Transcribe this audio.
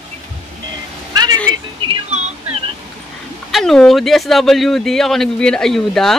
Bakit bibigyan mo ako pera? Ano? DSWD? Ako nagbibigay ng ayuda?